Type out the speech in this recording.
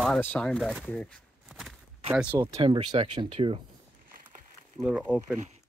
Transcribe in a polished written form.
Lot of sign back here. Nice little timber section too. A little open.